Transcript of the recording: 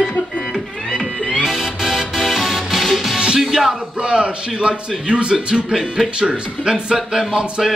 She got a brush, she likes to use it to paint pictures, then set them on sale.